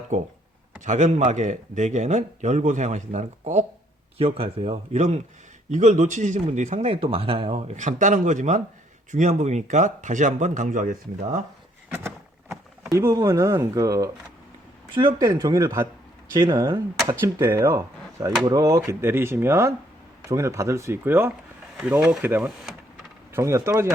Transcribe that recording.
닫고 작은 마개 4개는 열고 사용하신다는 거 꼭 기억하세요. 이걸 놓치시는 분들이 상당히 또 많아요. 간단한 거지만 중요한 부분이니까 다시 한번 강조하겠습니다. 이 부분은 그 출력된 종이를 받치는 받침대예요. 자, 이거 이렇게 내리시면 종이를 받을 수 있고요. 이렇게 되면 종이가 떨어지지.